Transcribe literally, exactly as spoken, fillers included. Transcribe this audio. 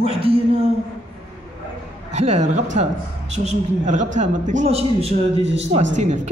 وحدي أنا. لا رغبتها. شو شو؟ رغبتها ما تطيقش. والله شي شو دي. ستين ألف.